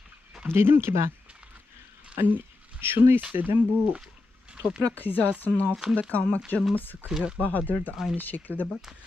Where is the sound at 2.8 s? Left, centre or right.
Right.